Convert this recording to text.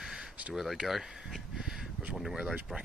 as to where they go. I was wondering where those brackets.